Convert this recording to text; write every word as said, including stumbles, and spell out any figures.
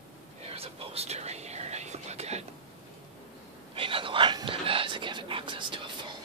Here's a poster right here that you can look at. Another one that has to give access to a phone.